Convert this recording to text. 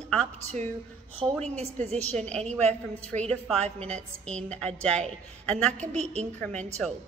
Up to holding this position anywhere from 3 to 5 minutes in a day. And that can be incremental.